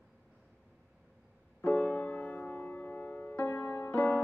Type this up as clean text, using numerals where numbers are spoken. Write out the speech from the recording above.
(no speech)